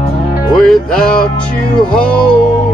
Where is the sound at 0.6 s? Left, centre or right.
Centre.